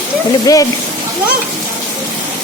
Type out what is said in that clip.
বলে ব্রেড।